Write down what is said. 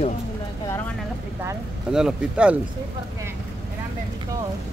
Lo quedaron en el hospital. ¿En el hospital? Sí, porque eran bebitos.